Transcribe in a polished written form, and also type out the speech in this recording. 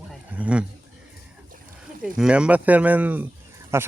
Member chairman.